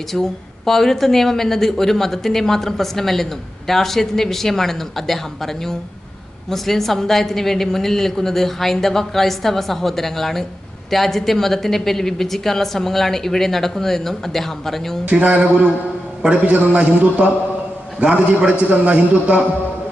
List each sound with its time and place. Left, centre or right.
0.1 s a woman's voice: centre
15.0 s a man's voice: right